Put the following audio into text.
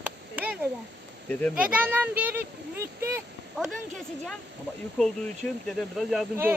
Değil mi dede? Dedem de. Dedemle birlikte odun keseceğim. Ama ilk olduğu için dedem biraz yardımcı.